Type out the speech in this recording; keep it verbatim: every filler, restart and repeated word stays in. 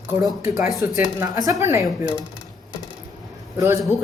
कडक की काय सुचेत ना, असा पण नाही उपयोग. रोज भूक.